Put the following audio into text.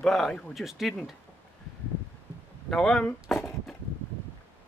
Buy, we just didn't. Now I'm